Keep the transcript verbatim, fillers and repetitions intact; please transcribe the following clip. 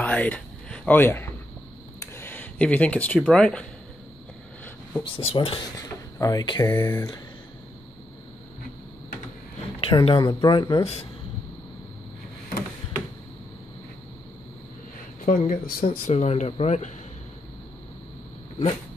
Oh yeah. If you think it's too bright, oops, this one, I can turn down the brightness. If I can get the sensor lined up right. Nope.